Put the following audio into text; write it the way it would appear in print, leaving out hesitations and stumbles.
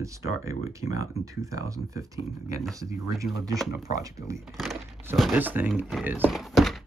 It came out in 2015. Again, this is the original edition of Project Elite. So this thing is